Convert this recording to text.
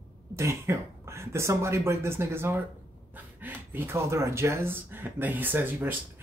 Damn. Did somebody break this nigga's heart? He called her a Jez, and then he says you better.